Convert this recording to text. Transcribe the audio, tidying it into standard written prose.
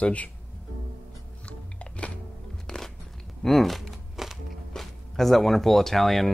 Has that wonderful Italian